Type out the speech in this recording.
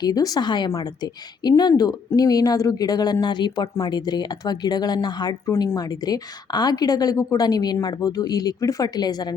ಇದು ಸಹಾಯ ಮಾಡುತ್ತೆ. ಇನ್ನೊಂದು, ನೀವೇನಾದರೂ ಗಿಡಗಳನ್ನು ರೀಪಾಟ್ ಮಾಡಿದರೆ ಅಥವಾ ಗಿಡಗಳನ್ನು ಹಾರ್ಡ್ ಪ್ರೂನಿಂಗ್ ಮಾಡಿದರೆ ಆ ಗಿಡಗಳಿಗೂ ಕೂಡ ನೀವೇನು ಮಾಡ್ಬೋದು, ಈ ಲಿಕ್ವಿಡ್ ಫರ್ಟಿಲೈಸರನ್ನು.